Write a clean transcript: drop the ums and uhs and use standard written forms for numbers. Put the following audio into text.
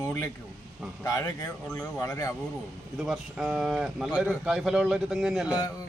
മുകളിലേക്കേ ഉള്ളൂ, താഴേക്ക് ഉള്ളത് വളരെ അപൂർവമുള്ളൂ. ഇത് നല്ലൊരു കായ്ഫലമുള്ള ഒരു തെങ്ങ് തന്നെയല്ലേ?